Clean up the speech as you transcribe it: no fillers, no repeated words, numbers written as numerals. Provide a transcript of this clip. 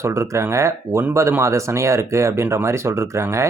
சொல்லிருக்கிறாங்க. 9 மாத சனையாக இருக்குது அப்படின்ற மாதிரி சொல்லிருக்கிறாங்க.